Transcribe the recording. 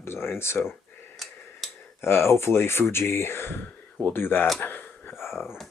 Design. So hopefully Fuji will do that.